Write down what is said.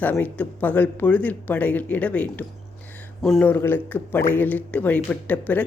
சமைத்து பகல் பொழுதில் படையல் இட வேண்டும். முன்னோர்களுக்கு படையலிட்டு வழிபட்ட பிறகு.